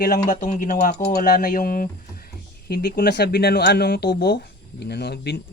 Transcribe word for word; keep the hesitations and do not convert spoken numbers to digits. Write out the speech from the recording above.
Lang ba tong ginawa ko? Wala na yung, hindi ko na siya binanuan ng tubo. Binano, bin,